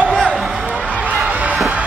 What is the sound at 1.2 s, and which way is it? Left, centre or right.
Music, right.